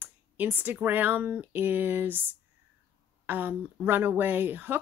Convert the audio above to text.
Instagram is Runaway Hook.